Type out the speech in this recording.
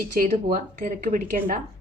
ചെയ്തു പോവാ, തിരക്ക് പിടിക്കേണ്ട.